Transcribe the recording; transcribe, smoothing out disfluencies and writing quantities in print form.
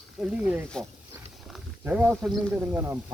떨리게 돼 있고, 제가 설명드린 거는.